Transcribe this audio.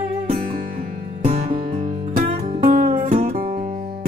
(no speech)